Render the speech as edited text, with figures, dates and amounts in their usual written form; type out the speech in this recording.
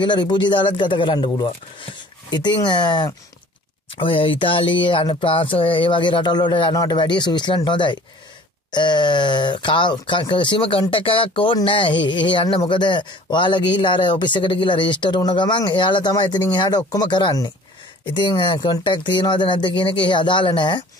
කියලා රිෆියුජි දාලත් ගත කරන්න පුළුවන්. ඉතින් ඔය ඉතාලියේ අන ෆ්‍රාන්ස් ඔය ඒ වගේ රටවල් වලට යනවට වැඩිය ස්විස්ලන්ඩ් හොඳයි. කිසිම කන්ටැක්ට් එකක් ඕනේ නෑ එහෙ යන්න. මොකද ඔයාලා ගිහිල්ලා අර ඔෆිස් එකට ගිහිල්ලා රෙජිස්ටර් වුණ ගමන් එයාලා තමයි එතනින් එහාට ඔක්කොම කරන්නේ. ඉතින් කන්ටැක්ට් තියනවද නැද්ද කියන එක එහෙ අදාළ නෑ.